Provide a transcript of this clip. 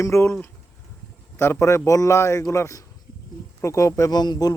ইমরুল, তারপরে বল্লা, এগুলার প্রকোপ এবং।